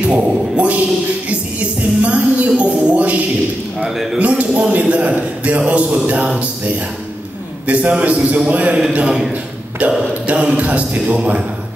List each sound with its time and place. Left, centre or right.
0.0 s speech: right
1.3 s music: right
3.8 s a man's voice: centre
4.2 s a man's voice: right
6.4 s music: right
7.6 s a man's voice: right
9.3 s a sound: right
10.2 s a man's voice: right